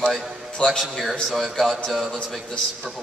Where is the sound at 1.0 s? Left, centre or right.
Centre.